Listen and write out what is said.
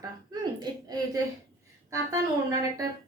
এই যে কাতান ওড়নার একটা।